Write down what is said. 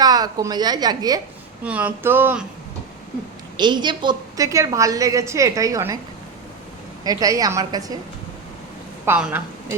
কমে যায় জাগিয়ে। তো এই যে প্রত্যেকের ভাল লেগেছে, এটাই অনেক, এটাই আমার কাছে পাওনা।